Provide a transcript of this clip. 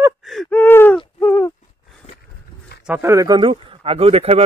ସତରେ ଦେଖନ୍ତୁ, ଆଗକୁ ଦେଖାଇବା।